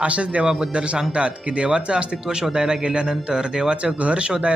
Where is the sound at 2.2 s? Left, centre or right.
Centre.